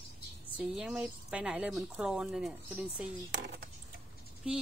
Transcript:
สียังไม่ไปไหนเลยเหมือนโคลนเลยเนี่ยจุลินทรีย์